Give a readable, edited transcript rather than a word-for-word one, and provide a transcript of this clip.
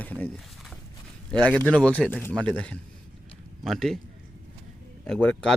দেখেন এই যে এর আগের দিনও বলছে, দেখেন মাটি, দেখেন মাটি একবারে।